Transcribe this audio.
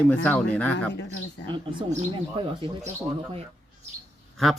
มื้อเช้านี่นะครับ มาดูโทรศัพท์ เอาส่งอีเมลค่อยบอกสิ เพื่อจะส่งค่อย ครับ